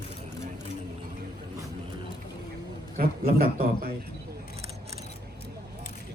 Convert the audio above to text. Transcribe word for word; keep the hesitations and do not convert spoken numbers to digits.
ครับลำดับต่อไป